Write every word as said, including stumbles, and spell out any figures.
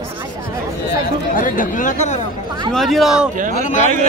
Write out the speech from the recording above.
अरे ढकलू नका ना राव. शिवाजीराव. काय?